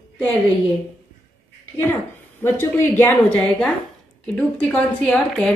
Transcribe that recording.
तैर रही है, ठीक है ना। बच्चों को ये ज्ञान हो जाएगा कि डूबती कौन सी है और तैर।